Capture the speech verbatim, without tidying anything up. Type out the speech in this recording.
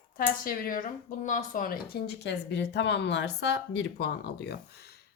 Ters çeviriyorum. Bundan sonra ikinci kez biri tamamlarsa bir puan alıyor.